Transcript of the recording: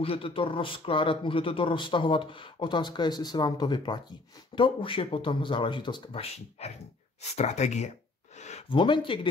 Můžete to rozkládat, můžete to roztahovat. Otázka je, jestli se vám to vyplatí. To už je potom záležitost vaší herní strategie. V momentě, kdy